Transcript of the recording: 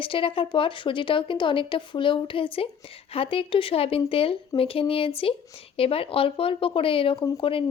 রেস্টে রাখার পর সুজিটাও কিন্তু অনেকটা ফুলে উঠেছে। হাতে একটু সয়াবিন তেল মেখে নিয়েছি। এবার অল্প অল্প করে এরকম করে।